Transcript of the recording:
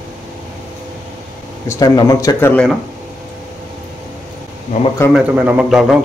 इस टाइम नमक चेक कर लेना, नमक कम है तो मैं नमक डाल रहा हूँ।